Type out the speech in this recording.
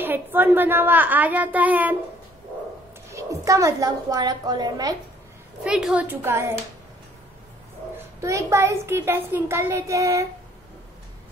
Headphone बना हुआ आ जाता है। इसका मतलब हमारा collar mic fit हो चुका है। तो एक बार इसकी टेस्टिंग कर लेते हैं।